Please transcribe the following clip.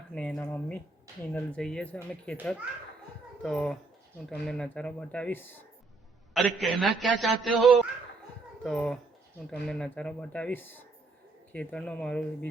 ને એના મમ્મી હિનલ જઈએ છે અમે ખેતર. તો હું તમને નજારો બતાવીશ. અરે, કહેના ક્યા ચાહતે હો? તો હું તમને નજારો બતાવીશ ખેતરનો મારો.